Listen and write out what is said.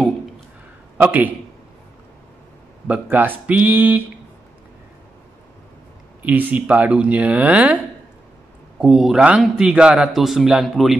Okey. Bekas P isi padunya kurang 395.